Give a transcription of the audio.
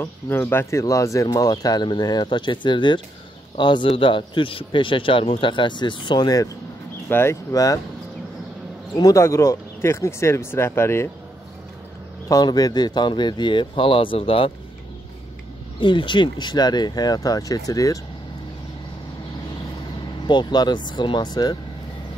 Növbəti lazer mala təlimini həyata keçirdir. Hazırda türk peşəkar mütəxəssis Soner bəy və Umud Aqro texnik servis rəhbəri Tanrıverdi Tanrıverdiyev hal-hazırda ilkin işləri həyata keçirir. Boltların sıxılması.